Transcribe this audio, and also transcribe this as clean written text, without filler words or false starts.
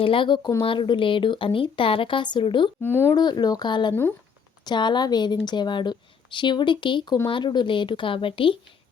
ఎలాగో కుమారుడు లేడు అని తారకాసురుడు మూడు లోకాలను చాలా వేధించేవాడు. శివుడికి కుమారుడు లేడు కాబట్టి.